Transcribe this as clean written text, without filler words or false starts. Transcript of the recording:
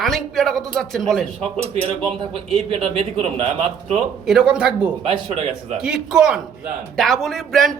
Running পেয়ারটা কত যাচ্ছেন বলেন? সকল পেয়ারে কম থাকবো, এই পেয়ারটা ব্যতিক্রম না, মাত্র এরকম থাকবো। 2200 টাকা আছে। কি কন? যান। Double brand.